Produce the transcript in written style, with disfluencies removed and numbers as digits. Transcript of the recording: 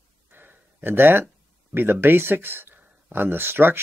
And that be the basics on the structure.